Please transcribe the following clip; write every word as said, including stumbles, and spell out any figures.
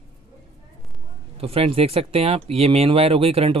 तो फ्रेंड्स देख सकते हैं आप, ये मेन वायर हो गई करंट।